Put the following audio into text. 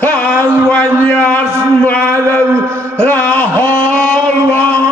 And when you're smiling, the whole